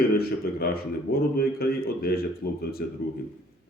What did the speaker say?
Що прикрашений бороду і краї одежі, Псалом 32.